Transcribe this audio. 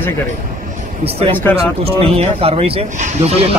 इससे हम कोई संतुष्ट नहीं है कार्रवाई से, जो कि।